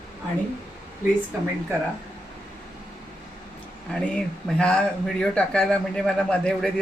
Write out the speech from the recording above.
आणि please comment करा. आणि ह्या व्हिडिओ टाकायला म्हणजे मला मध्ये एवढे दिवस.